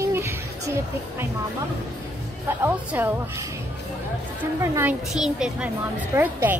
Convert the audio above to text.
To pick my mom up, but also September 19th is my mom's birthday.